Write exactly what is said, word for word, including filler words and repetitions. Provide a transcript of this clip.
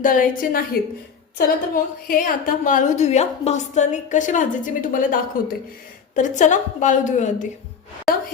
दळायचे नाहीत. चला तर मग हे आता वाळू देऊया. भाजताना कसे भाजायचे मी तुम्हाला दाखवते. तर चला वाळू देऊया आधी.